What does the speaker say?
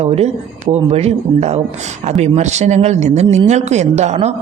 ഒരു പോംവഴി ഉണ്ടാകും. ആ വിമർശനങ്ങളിൽ നിന്നും നിങ്ങൾക്ക് എന്താണോ.